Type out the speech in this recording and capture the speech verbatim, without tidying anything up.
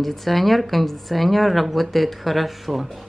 Кондиционер, кондиционер работает хорошо.